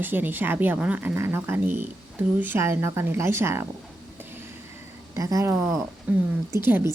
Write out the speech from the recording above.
ရှိနေရှာပေးရပါတော့အနာနောက်ကနေသူတို့ရှာတဲ့နောက်ကနေလိုက်ရှာတာပေါ့။ဒါကတော့တိခတ်ပြီး။